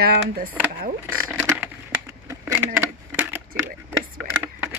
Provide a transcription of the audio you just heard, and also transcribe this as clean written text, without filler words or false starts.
Down the spout. I'm going to do it this way.